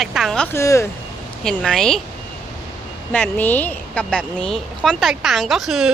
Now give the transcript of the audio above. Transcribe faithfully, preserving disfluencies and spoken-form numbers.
ตกต่างก็คือเห็นไหม แบบนี้กับแบบนี้ ความแตกต่างก็คือ